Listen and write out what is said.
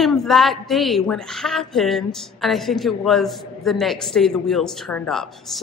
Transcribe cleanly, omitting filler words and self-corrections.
That day when it happened, and I think it was the next day the wheels turned up.